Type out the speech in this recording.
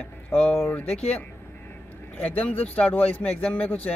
और देखिए एग्ज़ाम जब स्टार्ट हुआ, इसमें एग्ज़ाम में कुछ।